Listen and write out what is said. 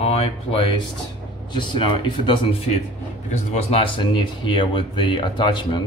I placed, just, you know, if it doesn't fit, because it was nice and neat here with the attachment.